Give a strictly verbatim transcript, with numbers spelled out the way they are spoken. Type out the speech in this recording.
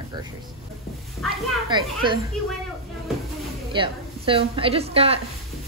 Groceries. Uh, yeah, All right, so you when it, yeah. So I just got.